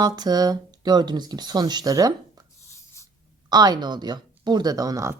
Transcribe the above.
Gördüğünüz gibi sonuçlarım aynı oluyor. Burada da 16.